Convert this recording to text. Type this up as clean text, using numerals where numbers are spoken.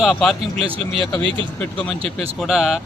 ఆ పార్కింగ్ ప్లేస్లో మీ యొక్క వెహికల్స్ పెట్టుకోమని చెప్పేసి కూడా.